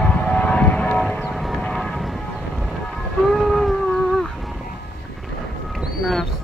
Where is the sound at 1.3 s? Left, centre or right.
Centre.